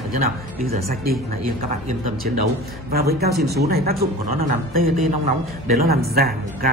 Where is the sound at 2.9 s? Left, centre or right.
Right.